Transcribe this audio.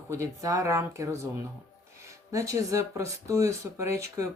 Виходять за рамки розумного. Наче за простою суперечкою.